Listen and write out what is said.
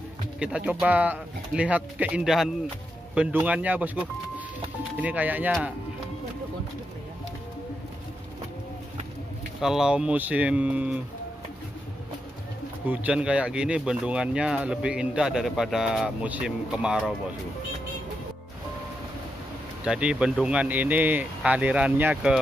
Kita coba lihat keindahan bendungannya bosku. Ini kayaknya kalau musim hujan kayak gini bendungannya lebih indah daripada musim kemarau bosku. Jadi bendungan ini alirannya ke